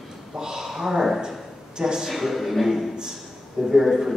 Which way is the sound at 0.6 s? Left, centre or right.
Centre.